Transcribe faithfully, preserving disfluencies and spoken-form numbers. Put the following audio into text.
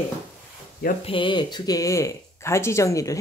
옆에 두 개 가지 정리를.